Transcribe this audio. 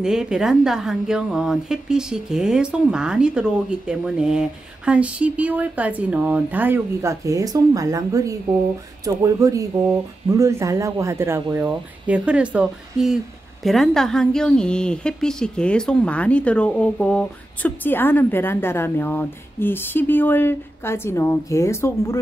내 베란다 환경은 햇빛이 계속 많이 들어오기 때문에 한 12월까지는 다육이가 계속 말랑거리고 쪼글거리고 물을 달라고 하더라고요. 예, 그래서 이 베란다 환경이 햇빛이 계속 많이 들어오고 춥지 않은 베란다라면 이 12월까지는 계속 물을